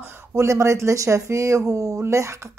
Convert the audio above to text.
واللي مريض الله يشافيه، والله يحقق.